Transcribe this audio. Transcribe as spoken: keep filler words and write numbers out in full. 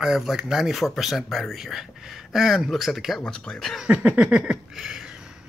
I have like ninety-four percent battery here. And looks like the cat wants to play it.